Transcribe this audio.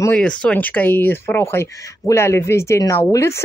Мы с Сонечкой и с Фрохой гуляли весь день на улице.